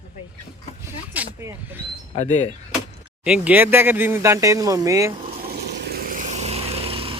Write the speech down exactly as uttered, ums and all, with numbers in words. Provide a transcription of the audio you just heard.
అదే ఏం గేట్ దగ్గర దీన్ని దాంట్లో ఏంది మమ్మీ?